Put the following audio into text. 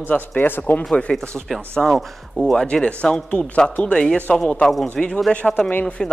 As peças, como foi feita a suspensão, a direção, tudo, tá tudo aí, é só voltar alguns vídeos. Vou deixar também no final.